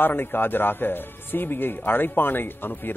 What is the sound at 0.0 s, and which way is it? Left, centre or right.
A man's voice, left.